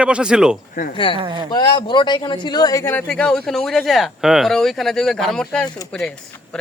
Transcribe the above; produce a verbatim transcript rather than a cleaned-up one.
বসা ছিল। হ্যাঁ, পরে বড়টা এখানে ছিল, এখানে থেকে ওইখানে উড়ে যায়, হ্যাঁ। পরে ওইখানে যে ঘাড় মটকা পড়ে গেছে। পরে।